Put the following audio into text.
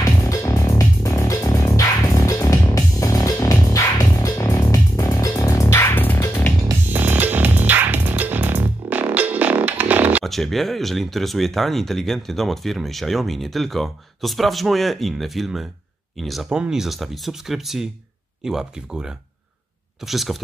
A Ciebie, jeżeli interesuje tani, inteligentny dom od firmy Xiaomi, nie tylko, to sprawdź moje inne filmy i nie zapomnij zostawić subskrypcji i łapki w górę. To wszystko w tym.